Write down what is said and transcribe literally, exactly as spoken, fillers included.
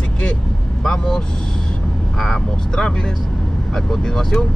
Así que vamos a mostrarles a continuación.